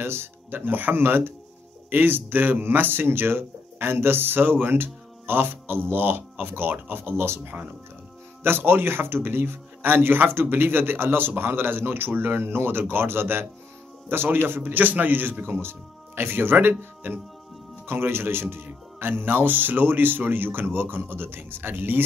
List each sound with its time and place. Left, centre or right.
0.0 s speech: right
0.6 s a man's voice: right
8.5 s a man's voice: right
16.2 s speech: right
16.5 s a man's voice: right
17.8 s speech: right